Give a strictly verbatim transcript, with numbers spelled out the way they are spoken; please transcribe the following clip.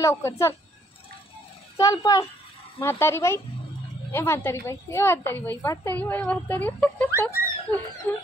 लवकर चल चल पळ. म्हातारी बाई, ए म्हातारी बाई, ए म्हातारी बाई, म्हातारी बाई, म्हातारी.